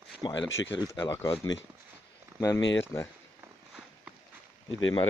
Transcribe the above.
Majdnem sikerült elakadni. Mert miért ne? Idén már.